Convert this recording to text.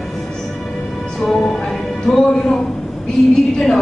So, and though, we retained our